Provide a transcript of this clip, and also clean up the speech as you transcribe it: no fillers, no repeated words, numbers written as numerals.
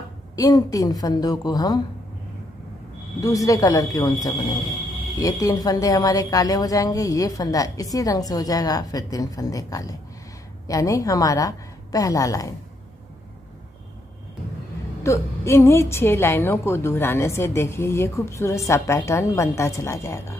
इन 3 फंदों को हम दूसरे कलर के ऊन से बुनेंगे। ये 3 फंदे हमारे काले हो जाएंगे, ये फंदा इसी रंग से हो जाएगा, फिर 3 फंदे काले, यानी हमारा पहला लाइन। तो इन्हीं 6 लाइनों को दोहराने से देखिए ये खूबसूरत सा पैटर्न बनता चला जाएगा।